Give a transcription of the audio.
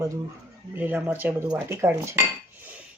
બધું લીલા મરચાં બધું વાટી કાઢ્યું છે.